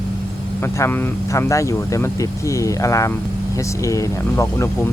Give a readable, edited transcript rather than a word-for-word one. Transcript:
มันทำได้อยู่แต่มันติดที่ alarm HA เนี่ยมันบอกอุณหภูมิ